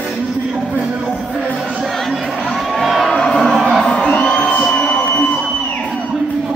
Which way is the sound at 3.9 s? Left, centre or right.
Left.